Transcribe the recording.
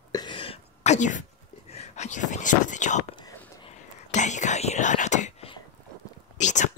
And you finished with the job. There you go, you learn how to eat a